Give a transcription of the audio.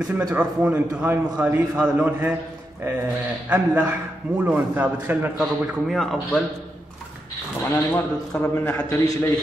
مثل ما تعرفون أنتم هاي المخاليف هذا لونها املح، مو لون ثابت. خلينا نقرب لكم اياه أفضل. طبعا أنا ما أريد اتقرب منه حتى ريش لا.